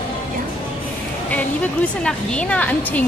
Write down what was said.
Ja. Liebe Grüße nach Jena an Ting.